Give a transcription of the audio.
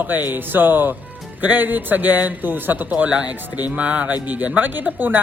Okay, so credits again to Sa Totoo Lang Extreme, mga kaibigan. Makikita po.